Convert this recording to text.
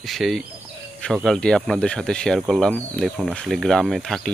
সেই সকালটি আপনাদের সাথে শেয়ার করলাম। দেখুন আসলে গ্রামে থাকলে।